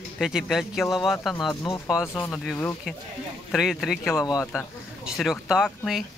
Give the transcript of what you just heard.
5,5 кВт на одну фазу, на дві вилки 3,3 кВт. Чотирьохтактний.